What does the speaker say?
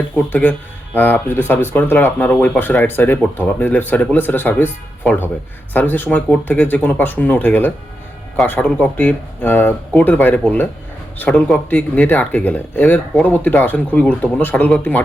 Court থেকে আপনি যদি সার্ভিস করেন তাহলে আপনার ওই পাশে রাইট সাইডে পড়তে হবে, আপনি লেফট সাইডে পড়লে সেটা সার্ভিস ফল্ট হবে। সার্ভিসের সময় কোর্ট থেকে যে কোনো পাশ শূন্য উঠে গেলে, শাটল ককটি কোর্টের বাইরে পড়লে, শাটল ককটি নেটে আটকে গেলে। এবার পরবর্তীটা আসেন, খুবই গুরুত্বপূর্ণ, শাটল ককটি মাটিতে।